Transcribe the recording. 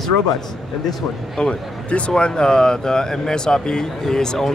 Robots and this one. Oh, this one, the MSRP is only.